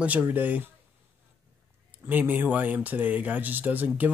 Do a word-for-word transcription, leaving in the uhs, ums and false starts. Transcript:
Much every day made me who I am today. A guy just doesn't give